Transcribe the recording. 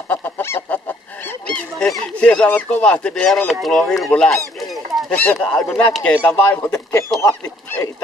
Siellä saavat kovasti, niin herralle tulee hirmu lääke. Kun näkee, että vaimo tekee kovasti töitä.